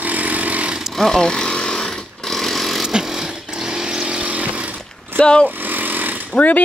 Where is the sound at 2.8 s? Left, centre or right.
Centre.